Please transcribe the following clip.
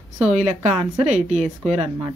So ఈ లెక్క answer 8a square అనమాట.